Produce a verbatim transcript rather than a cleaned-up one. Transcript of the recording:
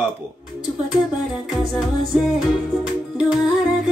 Hapo. Tupate baraka za wazee, ndoa haraka.